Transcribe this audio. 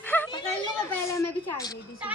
पकड़ लो पहले, हमें भी चाट दे दी।